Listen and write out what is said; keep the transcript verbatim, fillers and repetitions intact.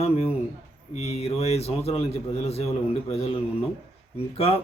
మేము ఈ ఇరవై ఐదు సంవత్సరాల నుంచి ప్రజల సేవలో ఉండి ప్రజలను ఉన్నాం. ఇంకా.